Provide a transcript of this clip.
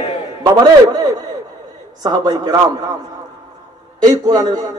বাবারে, সাহাবাই কেরাম এই কোরআনের।